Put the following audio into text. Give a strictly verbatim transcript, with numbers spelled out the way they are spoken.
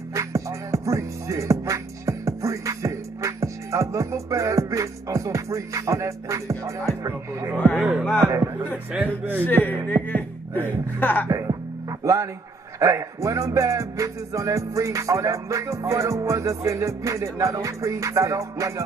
Freak shit. Freak shit. I love a bad bitch on some freak shit. On that freak shit. Shit, nigga. Lonnie. Hey, when them bad bitches on that freak shit, I'm looking for the ones that's independent, not on pretense. When the